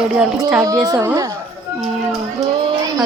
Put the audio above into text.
7 గంటలకు స్టార్ట్ చేసాము.